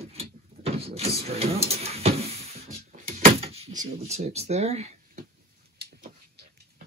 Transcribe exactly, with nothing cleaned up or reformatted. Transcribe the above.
Just like straight up. See all the tapes there.